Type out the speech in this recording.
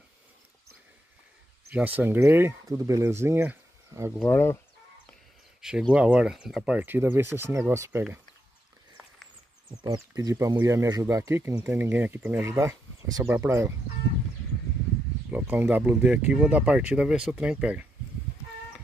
Já sangrei, tudo belezinha. Agora chegou a hora da partida, ver se esse negócio pega. Vou pedir pra mulher me ajudar aqui, que não tem ninguém aqui pra me ajudar. Vai sobrar pra ela. Colocar um WD aqui, vou dar partida, ver se o trem pega.